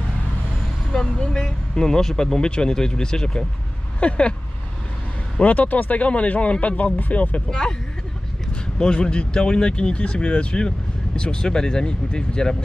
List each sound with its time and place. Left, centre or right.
1.2 s speech: centre
5.4 s speech: left
7.4 s speech: centre
8.7 s speech: centre